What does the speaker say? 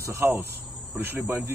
Хаос. Пришли бандиты.